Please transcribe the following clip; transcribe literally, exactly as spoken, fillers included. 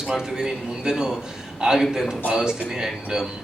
ಮಾಡ್ತಿದ್ದೀನಿ, ಇನ್ನು ಮುಂದೆನೂ ಆಗುತ್ತೆ ಅಂತ ಭಾವಿಸ್ತೀನಿ. ಆ್ಯಂಡ್.